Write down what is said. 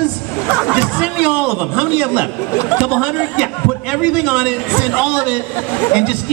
Just send me all of them. How many you have left? A couple hundred? Yeah, put everything on it, send all of it, and just.